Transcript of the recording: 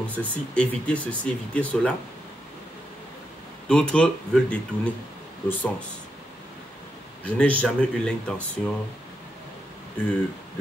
Ceci, évitez ceci, évitez cela. D'autres veulent détourner le sens. Je n'ai jamais eu l'intention de